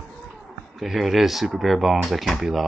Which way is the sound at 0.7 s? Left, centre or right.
Centre.